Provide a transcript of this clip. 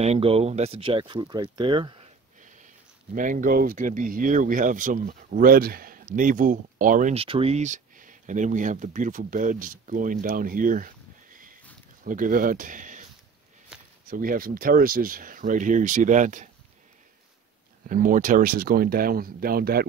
Mango, that's the jackfruit right there. Mango is going to be here. We have some red navel orange trees. And then we have the beautiful beds going down here. Look at that. So we have some terraces right here. You see that? And more terraces going down that